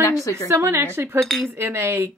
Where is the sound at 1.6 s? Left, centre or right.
Right.